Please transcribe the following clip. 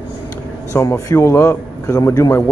So I'm gonna fuel up because I'm gonna do my